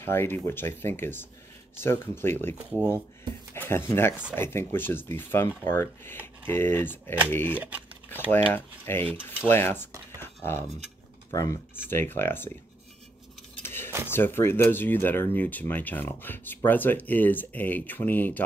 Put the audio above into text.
Tidy, which I think is so completely cool. And next, I think, which is the fun part, is a flask from Stay Classy. So for those of you that are new to my channel, Sprezza is a $28